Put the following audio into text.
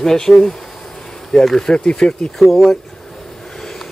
Transmission, you have your 50-50 coolant.